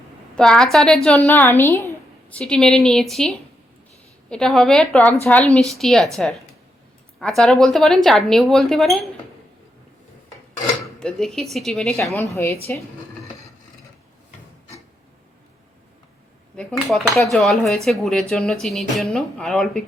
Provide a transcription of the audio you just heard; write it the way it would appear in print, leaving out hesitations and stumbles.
তো আচারের জন্য আমি সিটি মেরে নিয়েছি। এটা হবে টক ঝাল মিষ্টি আচার। আচারও বলতে পারেন, চাটনিও বলতে পারেন। তো দেখি সিটি মেরে কেমন হয়েছে। দেখুন কতটা জল হয়েছে গুড়ের জন্য, চিনির জন্য। আর অল্প।